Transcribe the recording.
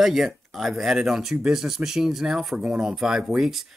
Yeah, I've had it on two business machines now for going on 5 weeks.